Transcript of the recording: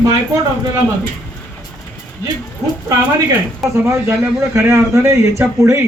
मायपोट असलेला माणूस जी खूप प्रामाणिक आहे, समावेश झाल्यामुळे खऱ्या अर्थाने याच्या पुढे.